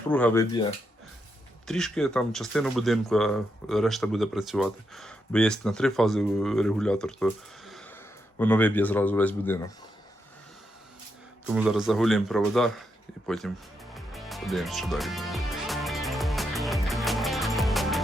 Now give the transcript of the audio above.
Напруга виб'є трішки там частину будинку, а решта буде працювати. Бо є на три фази регулятор, то воно виб'є зразу весь будинок. Тому зараз загулюємо провода і потім подивимось, що далі буде.